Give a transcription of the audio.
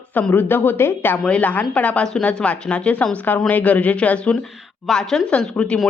समृद्ध होते. त्यामुळे लहानपणापासूनच वाचनाचे संस्कार होणे गरजेचे असून वाचन संस्कृतीमुळे.